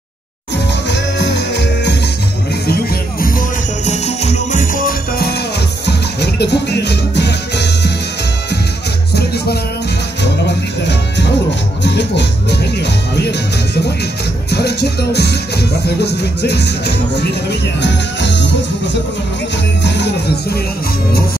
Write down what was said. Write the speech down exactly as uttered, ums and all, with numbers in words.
Santa María Tiyucan. Moreta, ya tú no me importas. Qué bonita cumbia. Saludos para toda la bandita. Mauro, Tepo, Rogelio, Javier, Samuel, para el Chetos, de parte de Huesos veintiséis, la bolita de Villa. Nos puedes complacer con la rolita de Final de nuestra historia.